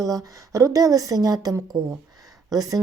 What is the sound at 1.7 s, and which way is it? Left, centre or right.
Speech, right.